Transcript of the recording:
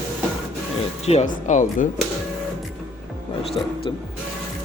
Evet, cihaz aldı. Başlattım.